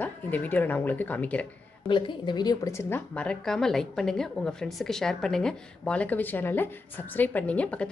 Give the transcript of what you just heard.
இந்த வீடியோவில் நான் உங்களுக்கு காமிக்கிறேன். உங்களுக்கு இந்த வீடியோ பிடிச்சிருந்தா மறக்காமல் லைக் பண்ணுங்கள், உங்கள் ஃப்ரெண்ட்ஸுக்கு ஷேர் பண்ணுங்கள். பாலகவி சேனலை சப்ஸ்கிரைப் பண்ணிங்க. பக்கத்தில்.